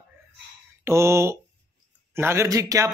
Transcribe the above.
तो नागर जी, क्या